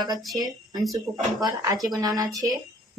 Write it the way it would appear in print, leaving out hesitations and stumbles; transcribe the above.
સ્વાગત છે અંશુ કુકિંગ પર. આજે બનાવવાના છે.